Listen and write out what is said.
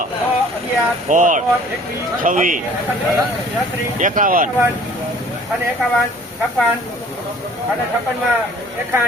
6, 11, 16, 21, 26, 31, 51. અને 51, 56 અને 56માં 61.